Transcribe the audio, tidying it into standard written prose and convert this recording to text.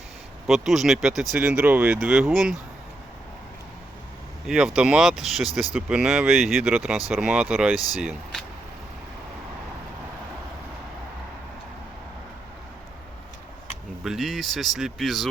Потужний п'ятициліндровий двигун і автомат шестиступеневий гідротрансформатор Aisin. Бліси сліпі.